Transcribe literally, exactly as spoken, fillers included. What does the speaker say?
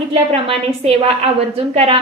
सांगितल्याप्रमाणे सेवा आवर्जून करा.